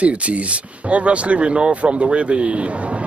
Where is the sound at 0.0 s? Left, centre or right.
Right.